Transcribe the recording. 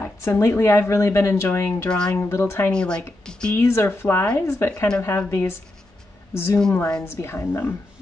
And lately I've really been enjoying drawing little tiny like bees or flies that kind of have these zoom lines behind them.